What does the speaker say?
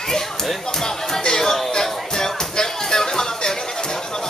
掉掉掉掉掉掉掉。